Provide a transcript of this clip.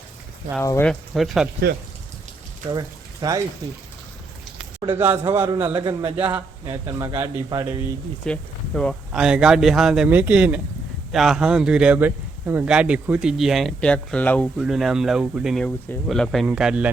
હવે વરસાદ છે તો હવે જાય છે. આપણે તો આ સવારના લગ્નમાં જા ને અત્યારમાં ગાડી ભાડે લીધી છે. તો અહીંયા ગાડી હાંધે મેકી ને ત્યાં હાંધું રે ભાઈ, અમે ગાડી ખૂતી ગઈ. અહીંયા ટ્રેક્ટર લાવવું પડ્યું ને આમ લાવવું પડ્યું ને એવું છે. ઓલા ભાઈની ગાડી.